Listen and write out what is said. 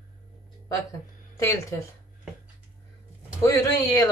Bakın tel tel. Buyurun yiyelim.